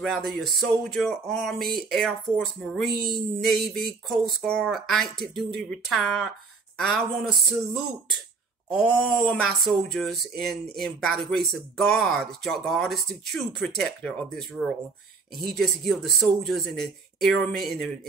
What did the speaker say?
Whether you're soldier, Army, Air Force, Marine, Navy, Coast Guard, active duty, retired, I want to salute all of my soldiers in by the grace of God. God is the true protector of this world. And he just give the soldiers and the airmen and